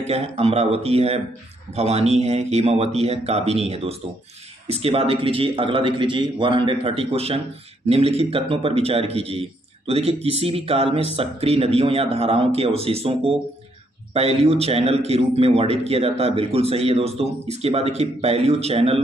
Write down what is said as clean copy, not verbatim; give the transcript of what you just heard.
क्या है? अमरावती है, भवानी है, हेमावती है, काबिनी है दोस्तों। इसके बाद देख लीजिए, अगला देख लीजिए 130 क्वेश्चन, निम्नलिखित कथनों पर विचार कीजिए। तो देखिए, किसी भी काल में सक्रिय नदियों या धाराओं के अवशेषों को पैलियो चैनल के रूप में वर्णित किया जाता है, बिल्कुल सही है दोस्तों। इसके बाद देखिए, पैलियो चैनल